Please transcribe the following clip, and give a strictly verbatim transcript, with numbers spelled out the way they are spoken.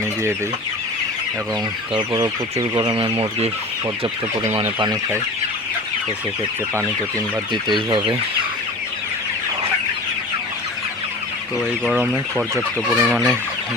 দিয়ে দিই এবং তারপরেও প্রচুর গরমে মুরগি পর্যাপ্ত পরিমাণে পানি খায়, তো সেক্ষেত্রে পানি তো তিনবার দিতেই হবে। তো এই গরমে পর্যাপ্ত পরিমাণে।